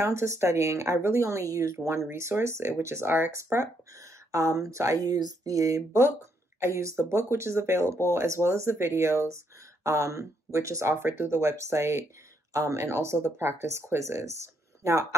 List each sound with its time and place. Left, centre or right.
0.0 s speech: right
11.0 s speech: right